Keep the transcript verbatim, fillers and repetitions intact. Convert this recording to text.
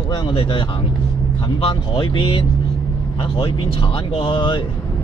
咧，我哋就行近翻海邊，喺海邊鏟過去。